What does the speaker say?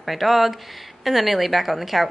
My dog, and then I lay back on the couch.